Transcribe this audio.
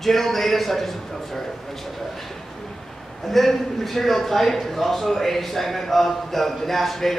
General data such as, oh sorry, I said that. And then the material type is also a segment of the national data.